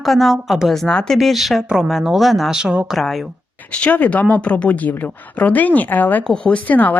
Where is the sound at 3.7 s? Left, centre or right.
Left.